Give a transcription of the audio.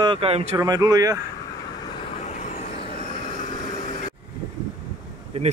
KM Ciremai dulu ya. Ini